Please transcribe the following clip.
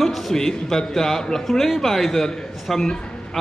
Not sweet, but the flavor is some.